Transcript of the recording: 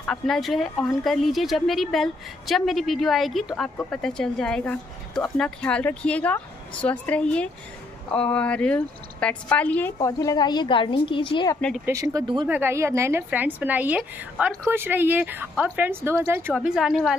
अपना जो है ऑन कर लीजिए। जब मेरी वीडियो आएगी तो आपको पता चल जाएगा। तो अपना ख्याल रखिएगा, स्वस्थ रहिए और पेट्स पालिए, पौधे लगाइए, गार्डनिंग कीजिए, अपने डिप्रेशन को दूर भगाइए, नए नए फ्रेंड्स बनाइए और खुश रहिए। और फ्रेंड्स 2024 आने वाला।